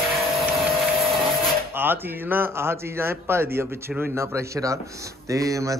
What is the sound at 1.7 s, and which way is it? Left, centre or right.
A man's voice, centre.